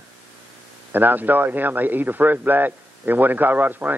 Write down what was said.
And I started him. He the first black and went in Colorado Springs.